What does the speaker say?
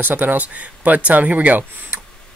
Something else. But here we go.